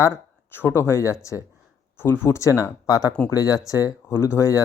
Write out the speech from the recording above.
ছোট হয়ে যাচ্ছে, ফুল ফুটছে না, পাতা কুঁকড়ে যাচ্ছে, হলুদ হয়ে যাচ্ছে।